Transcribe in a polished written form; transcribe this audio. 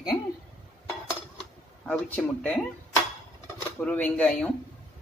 அவிச்ச முட்டை, ஒரு வெங்காயம்.